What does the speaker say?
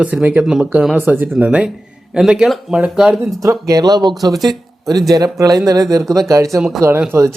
സിനിമയ്ക്കകത്ത് നമുക്ക് കാണാൻ സാധിച്ചിട്ടുണ്ടെന്നേ. എന്തൊക്കെയാണ് മഴക്കാലത്തും ചിത്രം കേരള ബോക്സ് ഓഫീസിൽ ഒരു ജനപ്രളയം തന്നെ തീർക്കുന്ന കാഴ്ച നമുക്ക് കാണാൻ സാധിച്ചു.